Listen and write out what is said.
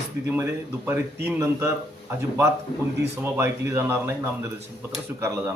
परिस्थितीमध्ये दुपारी 3 नंतर अजिबात कोणतीही सबब ऐकली जाणार नाही, नामनिर्देशन पत्र स्वीकारलं जाणार.